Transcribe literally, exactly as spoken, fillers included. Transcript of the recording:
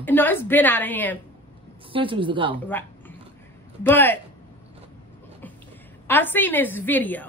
No, it's been out of hand. Centuries ago. Right. But I seen this video.